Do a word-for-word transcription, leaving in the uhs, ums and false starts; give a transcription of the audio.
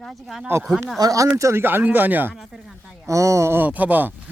아직 안 아, 고, 아, 안 했잖아. 이거 아는 거 아니야. 하나 들어간다 야. 어, 어, 봐봐.